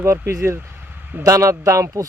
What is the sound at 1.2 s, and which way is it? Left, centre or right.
Speech, right.